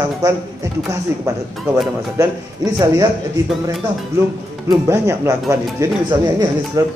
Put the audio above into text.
Melakukan edukasi kepada masyarakat. Dan ini saya lihat di pemerintah belum banyak melakukan itu. Jadi misalnya ini hanya sekedar.